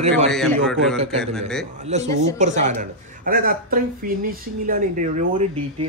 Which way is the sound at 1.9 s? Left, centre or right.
Right.